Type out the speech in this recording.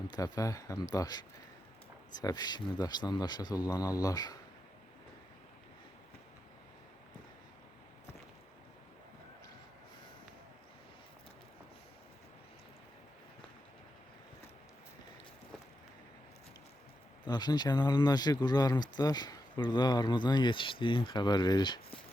Həm təpə, həm daş. Çəpiş kimi daşdan daşa tullanarlar. Daşın kənarındakı quru armudlar burada armudun yetişdiyini xəbər verir.